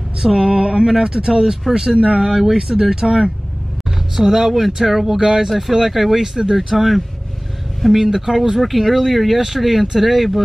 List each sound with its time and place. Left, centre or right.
0.2 s speech: centre